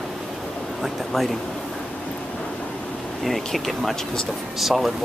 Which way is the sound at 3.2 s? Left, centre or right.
Centre.